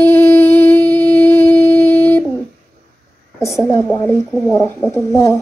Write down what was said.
Assalamualaikum warahmatullahi.